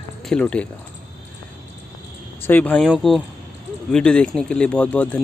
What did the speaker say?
खिल उठेगा। सभी भाइयों को वीडियो देखने के लिए बहुत बहुत धन्यवाद।